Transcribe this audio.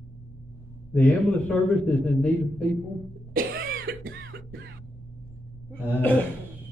The ambulance service is in need of people.